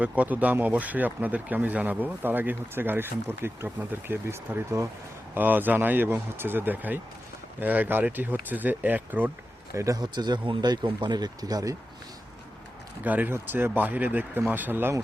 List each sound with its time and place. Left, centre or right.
0.0 s speech: centre
9.7 s speech: right
10.0 s speech: right
13.1 s speech: right